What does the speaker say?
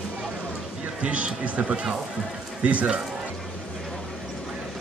Biertisch ist der Verkauf dieser.